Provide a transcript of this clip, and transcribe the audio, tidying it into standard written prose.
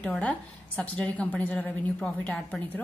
Subsidiary கம்பெனிஸோட revenue profit add பண்ணிக்கிறோம்.